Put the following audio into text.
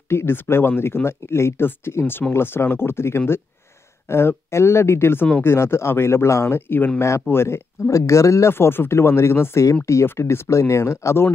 Display വന്നിരിക്കുന്ന latest instrument ക്ലസ്റ്ററാണ് കൊടുത്തിരിക്കുന്നത്. എല്ലാ ഡീറ്റെയിൽസും നമുക്ക് ഇതിനകത്ത് അവൈലബിൾ ആണ്, ഈവൻ മാപ്പ് വരെ. നമ്മുടെ ഗറില്ല 450 വന്നിരിക്കുന്ന same TFT display തന്നെയാണ്. അതുകൊണ്ട്.